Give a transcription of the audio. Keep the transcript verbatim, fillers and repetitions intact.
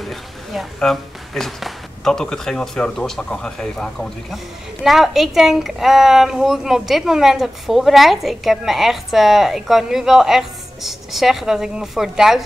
Ligt. Ja. Um, is het dat ook hetgeen wat voor jou de doorslag kan gaan geven aankomend weekend? Nou, ik denk um, hoe ik me op dit moment heb voorbereid. Ik heb me echt, uh, ik kan nu wel echt zeggen dat ik me voor duizend.